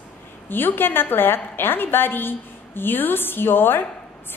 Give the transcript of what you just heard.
You cannot let anybody use your